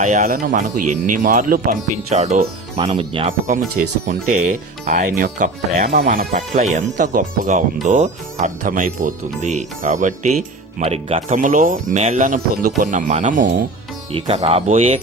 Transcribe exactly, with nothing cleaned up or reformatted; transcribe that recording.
సహాయాలను మనకు ఎన్ని మార్లు పంపించాడో మనము జ్ఞాపకము చేసుకుంటే ఆయన యొక్క ప్రేమ మన పట్ల ఎంత గొప్పగా ఉందో అర్థమైపోతుంది. కాబట్టి మరి గతములో మేళ్లను పొందుకున్న మనము ఇక రాబోయే.